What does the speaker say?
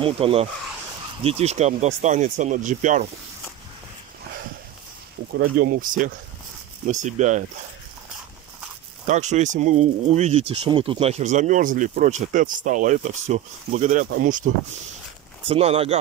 Кому-то на детишкам достанется на GPR. Украдем у всех на себя это. Так что если мы увидите, что мы тут нахер замерзли и прочее, ТЭЦ встала, это все благодаря тому, что цена на газ.